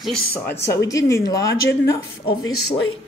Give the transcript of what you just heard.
this side. So we didn't enlarge it enough, obviously.